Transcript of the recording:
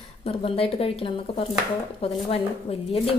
നിർബന്ധമായിട്ട് കഴിക്കണം എന്നൊക്കെ പറഞ്ഞപ്പോൾ അപ്പോൾ അതിന് വലിയ.